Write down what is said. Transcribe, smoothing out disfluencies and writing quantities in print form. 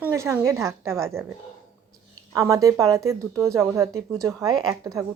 সঙ্গে সঙ্গে ঢাকটা বাজাবে। আমাদের পাড়াতে দুটো জগদ্ধাত্রী পুজো হয়, একটা ঠাকুর।